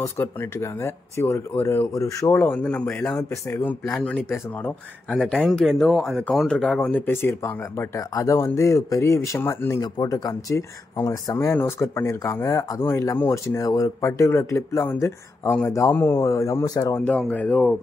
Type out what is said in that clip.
Score பண்ணிட்டுருக்காங்க. ஒரு ஒரு ஒரு ஷோவில் வந்து நம்ம எல்லாமே பேச எதுவும் பிளான் பண்ணி பேச மாட்டோம். அந்த டைம்க்கு ஏதோ அந்த கவுண்டருக்காக வந்து பேசியிருப்பாங்க. பட் அதை வந்து பெரிய விஷயமா நீங்கள் போட்டு காமிச்சு அவங்கள செமையாக நோஸ்கட் பண்ணியிருக்காங்க. அதுவும் இல்லாமல் ஒரு சின்ன ஒரு பர்டிகுலர் கிளிப்பில் வந்து அவங்க தாமு சாரை வந்து அவங்க ஏதோ.